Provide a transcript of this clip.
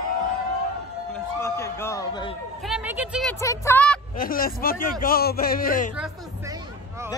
Let's fucking go, baby. Can I make it to your TikTok? Let's fucking go, baby. Dressed the same.